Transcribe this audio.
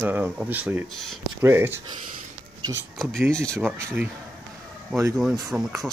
Obviously it's great. Just could be easy to actually, while you're going from across.